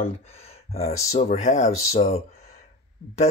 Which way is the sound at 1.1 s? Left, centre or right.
Left.